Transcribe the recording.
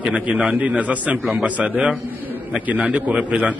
Nakenda nde naza simple ambassadeur, nakenda nde koreprésenter.